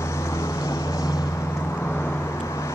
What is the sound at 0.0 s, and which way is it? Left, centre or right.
Vehicle, left.